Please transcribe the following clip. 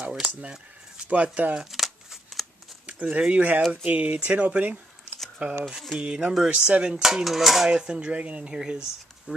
Worse than that. But there you have a tin opening of the number 17 Leviathan Dragon, and here his